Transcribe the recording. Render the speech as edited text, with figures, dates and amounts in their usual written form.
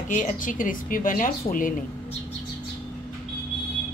कि अच्छी क्रिस्पी बने और फूले नहीं।